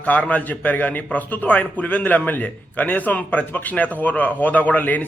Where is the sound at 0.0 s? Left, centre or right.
Left.